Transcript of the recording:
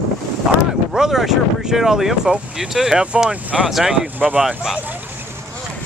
All right, well, brother, I sure appreciate all the info. You too. Have fun. All right, Thank you. Bye-bye. Bye.